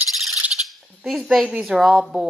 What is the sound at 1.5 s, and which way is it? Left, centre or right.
Speech, centre.